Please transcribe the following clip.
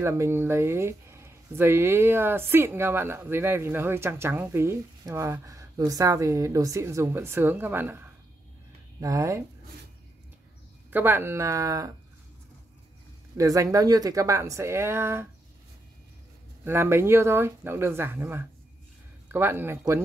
Là mình lấy giấy xịn các bạn ạ. Giấy này thì nó hơi trắng trắng tí, nhưng mà dù sao thì đồ xịn dùng vẫn sướng các bạn ạ. Đấy. Các bạn để dành bao nhiêu thì các bạn sẽ làm bấy nhiêu thôi, nó cũng đơn giản thôi mà. Các bạn quấn.